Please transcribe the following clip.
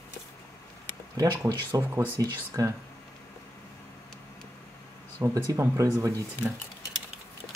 Пряжка у часов классическая, с логотипом производителя.